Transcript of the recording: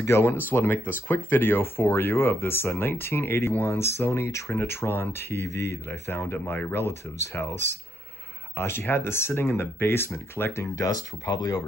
Going. Just want to make this quick video for you of this 1981 Sony Trinitron TV that I found at my relative's house. She had this sitting in the basement collecting dust for probably over